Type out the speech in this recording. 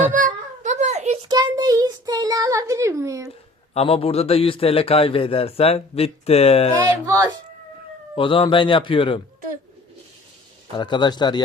Baba, üçgende 100 TL alabilir miyim? Ama burada da 100 TL kaybedersen bitti. Boş. O zaman ben yapıyorum. Dur. Arkadaşlar.